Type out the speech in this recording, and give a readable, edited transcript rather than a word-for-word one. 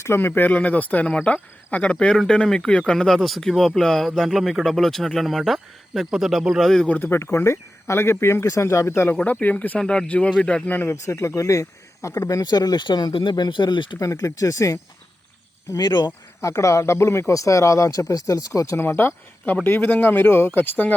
లిస్ట్లో మీ పేర్లు అనేది వస్తాయన్నమాట. అక్కడ పేరుంటేనే మీకు ఈ యొక్క అన్నదాత సుఖీభవ దాంట్లో మీకు డబ్బులు వచ్చినట్లు అనమాట. లేకపోతే డబ్బులు రాదు, ఇది గుర్తుపెట్టుకోండి. అలాగే పిఎం కిసాన్ జాబితాలో కూడా pmkisan.gov.in అనే వెబ్సైట్లోకి వెళ్ళి అక్కడ బెనిఫిషరీ లిస్ట్ అని ఉంటుంది. బెనిఫిషరీ లిస్ట్ పైన క్లిక్ చేసి మీరు అక్కడ డబ్బులు మీకు వస్తాయా రాదా అని చెప్పేసి తెలుసుకోవచ్చు అనమాట. కాబట్టి ఈ విధంగా మీరు ఖచ్చితంగా.